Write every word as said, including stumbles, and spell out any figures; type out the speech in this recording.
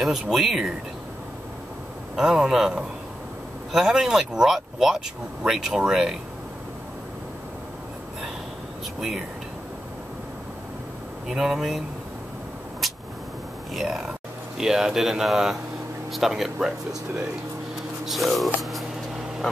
It was weird. I don't know. I haven't even, like, watched Rachael Ray. It's weird. You know what I mean? Yeah. Yeah, I didn't uh, stop and get breakfast today. So